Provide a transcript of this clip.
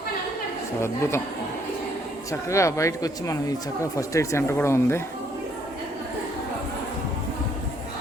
So అద్భుతం. చక్కగా బయటకు వచ్చి మనం ఈ చక్కగా first aid centre కూడా ఉంది.